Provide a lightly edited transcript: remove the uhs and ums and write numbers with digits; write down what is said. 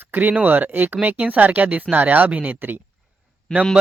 स्क्रीनवर एकमेकींसारख्या दिसणाऱ्या अभिनेत्री. नंबर.